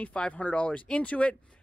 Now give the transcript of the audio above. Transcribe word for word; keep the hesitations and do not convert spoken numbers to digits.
five hundred dollars into it.